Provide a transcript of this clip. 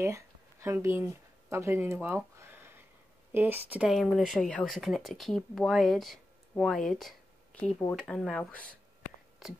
Haven't been uploading in a while. Today I'm going to show you how to connect a wired keyboard and mouse to